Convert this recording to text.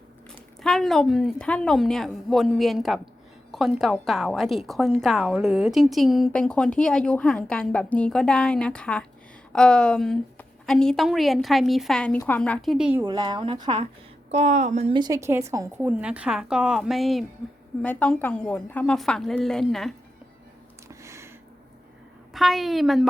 ธาตุลมเนี่ยวนเวียนกับคนเก่าๆ อดีตคนเก่า หรือจริงๆ เป็นคนที่อายุห่างกันแบบนี้ก็ได้นะคะ อันนี้ต้องเรียนใครมีแฟนมีความรักที่ดีอยู่แล้วนะคะ ก็มันไม่ใช่เคสของคุณนะคะ ก็ไม่ต้องกังวลถ้ามาฟังเล่นๆนะ ไพ่มัน